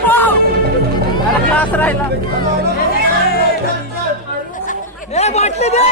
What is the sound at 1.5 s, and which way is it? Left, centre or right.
Speech, centre.